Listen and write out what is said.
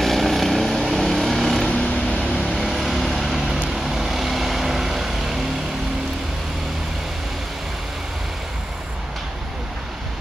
(no speech)